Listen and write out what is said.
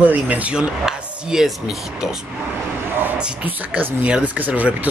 De dimensión, así es, mijitos. Si tú sacas mierda, es que se lo repito.